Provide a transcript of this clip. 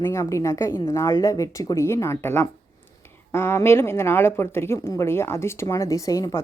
அப்படின்னாக்கா இந்த நாளில் வெற்றி கொடியை நாட்டலாம். மேலும் இந்த நாளை பொறுத்த வரைக்கும் உங்களுடைய அதிர்ஷ்டமான திசைன்னு.